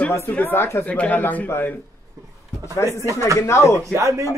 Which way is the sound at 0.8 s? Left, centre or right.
Left.